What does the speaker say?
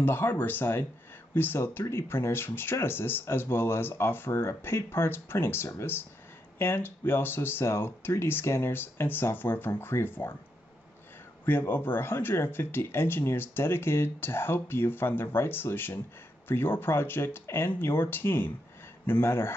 On the hardware side, we sell 3D printers from Stratasys as well as offer a paid parts printing service, and we also sell 3D scanners and software from Creaform. We have over 150 engineers dedicated to help you find the right solution for your project and your team, no matter